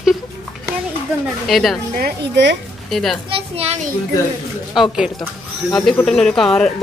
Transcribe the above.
ഞാൻ ഇതൊന്ന് ഏതാ? ഇത്. ഏതാ? ഞാൻ ഇത്. ഓക്കെ, എടുത്തോ. ആദ്യക്കുട്ടനൊരു കാറ്.